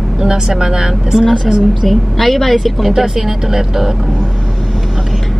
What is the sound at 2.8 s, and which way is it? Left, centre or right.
Speech, centre.